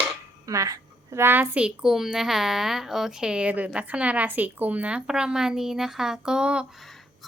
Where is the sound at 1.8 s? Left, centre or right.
Centre.